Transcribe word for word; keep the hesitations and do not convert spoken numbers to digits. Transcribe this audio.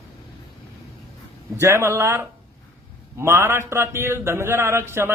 जय मल्हार. महाराष्ट्रातील धनगर आरक्षणा.